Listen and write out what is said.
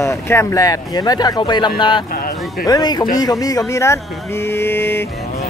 แคมแลดเห็นไหมถ้าเขาไปลำนา เฮ้ยเขามีนั่นมี